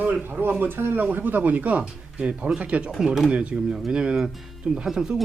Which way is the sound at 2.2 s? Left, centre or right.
Centre.